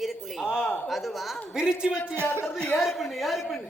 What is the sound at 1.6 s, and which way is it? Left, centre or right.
Speech, centre.